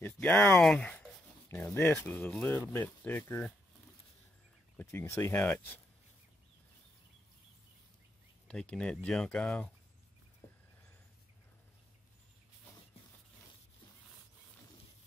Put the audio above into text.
It's gone. Now this was a little bit thicker, but you can see how it's taking that junk off.